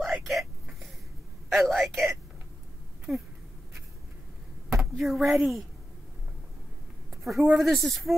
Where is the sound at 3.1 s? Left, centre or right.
Centre.